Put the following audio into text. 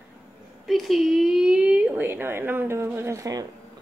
Wait, no, I'm gonna do it.